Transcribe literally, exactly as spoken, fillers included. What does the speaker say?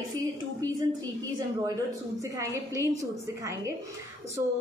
इसी two piece and three piece embroidered suits दिखाएंगे, plane suits दिखाएंगे। सो।